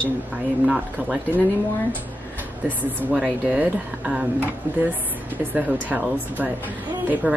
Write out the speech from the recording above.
I am not collecting anymore. This is what I did. This is the hotels, but they provide.